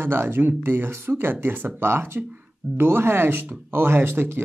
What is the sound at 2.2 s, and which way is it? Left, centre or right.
Speech, right.